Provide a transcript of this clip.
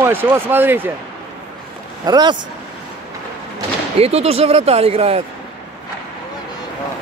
Вот смотрите. Раз. И тут уже вратарь играет.